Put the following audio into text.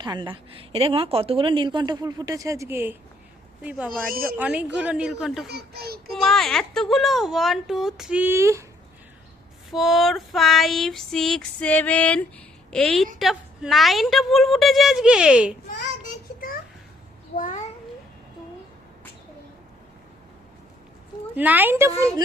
ঠান্ডা। এ দেখ মা, কতগুলো নীলকণ্ঠ ফুল ফুটেছে আজকে। ওই বাবা, আজকে অনেকগুলো নীলকণ্ঠ ফুল। মা, এতগুলো! 1 2 3 4 5 6 7 8টা 9টা ফুল ফুটেছে আজকে। মা, দেখি তো। 1 2 3 4 9টা ফুল।